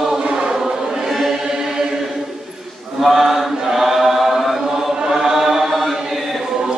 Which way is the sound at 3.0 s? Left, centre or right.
Centre.